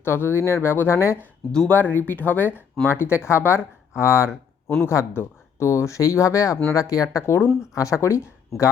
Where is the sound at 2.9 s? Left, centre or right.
Left.